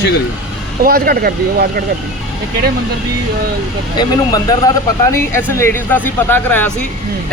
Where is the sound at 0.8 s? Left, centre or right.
Right.